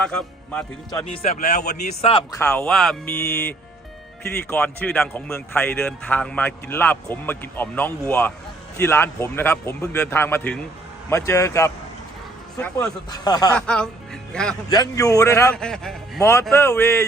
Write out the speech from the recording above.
ครับมาถึงจอห์นนี่แซบแล้ววันนี้ทราบข่าวว่ามี พิธีกรชื่อดังของเมืองไทยเดินทางมากินลาบขมมากินอ่อมน้องวัวที่ร้านผมนะครับ ผมเพิ่งเดินทางมาถึงมาเจอกับ ซุปเปอร์สตาร์ ครับ ยังอยู่นะครับ มอเตอร์เวย์